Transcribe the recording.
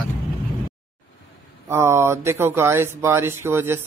देखो गाइस, बारिश की वजह से।